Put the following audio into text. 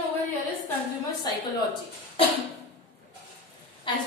Over here is consumer psychology. As